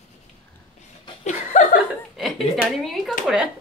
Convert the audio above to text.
え、左耳かこれ。